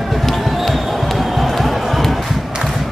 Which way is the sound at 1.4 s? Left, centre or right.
Centre.